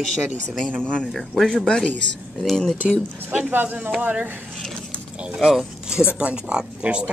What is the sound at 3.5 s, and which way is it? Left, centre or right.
Speech, right.